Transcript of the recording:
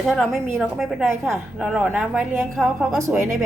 ถ้าเราไม่มีเราก็ไม่เป็นไรค่ะ เราหล่อน้ำไว้เลี้ยงเขาเขาก็สวยใน